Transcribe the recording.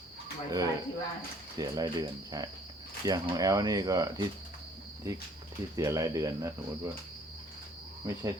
Wi-Fi ที่บ้าน เสียรายเดือนใช่ อย่างของแอลนี่ก็ที่เสียรายเดือนนะ สมมติว่า ไม่ใช่